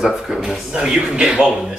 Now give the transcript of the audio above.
Advocate on this. No, you can get involved in this.